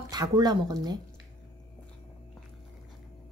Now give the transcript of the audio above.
다 골라 먹었네.